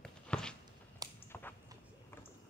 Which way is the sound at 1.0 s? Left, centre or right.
Centre.